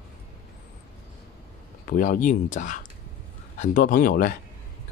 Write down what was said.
不要硬扎。很多朋友呢。